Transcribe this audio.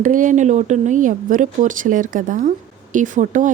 తండ్రి లేని లోటును ఎవ్వరూ పూడ్చలేరు కదా. ఈ ఫోటో.